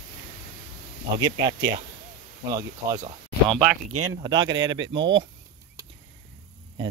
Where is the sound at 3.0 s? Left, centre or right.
Right.